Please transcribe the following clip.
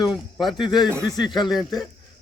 పార్టీదే BC colony అంటే.